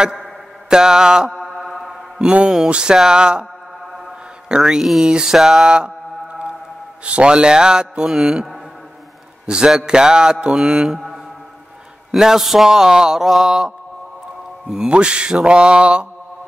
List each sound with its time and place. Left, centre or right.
0.0 s mantra: centre
1.3 s mantra: centre
2.5 s speech: centre
4.5 s speech: centre
7.1 s speech: right
9.5 s speech: centre
12.1 s speech: centre
14.7 s mantra: centre